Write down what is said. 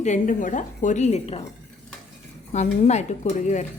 രണ്ടും കൂടെ 1 ലിറ്റർ ആവും. നന്നായിട്ട് കുറുകി വരട്ടെ.